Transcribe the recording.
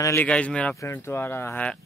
Finally guys मेरा friend तो आ रहा है।